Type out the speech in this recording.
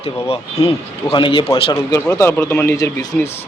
বাবা। ওখানে গিয়ে পয়সা রোজগার করে তারপরে তোমার নিজের বিজনেস।